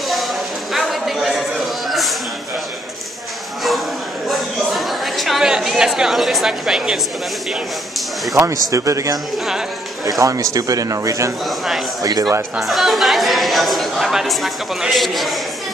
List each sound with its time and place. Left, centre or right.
0.1 s a sound: centre
1.9 s music: centre
4.3 s a sound: centre
5.5 s speech: centre
8.4 s speech: right
10.0 s a man's voice: right
11.4 s speech: centre
12.0 s speech: right
12.5 s speech: centre